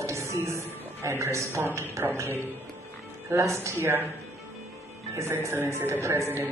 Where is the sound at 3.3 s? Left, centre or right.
Right.